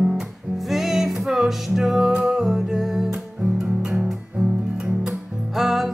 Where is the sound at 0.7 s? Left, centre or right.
Centre.